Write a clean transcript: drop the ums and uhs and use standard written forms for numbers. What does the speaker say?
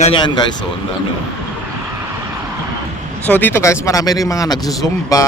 Yan guys, oh, ang dami oh. So dito guys, marami rin mga nagzuzumba.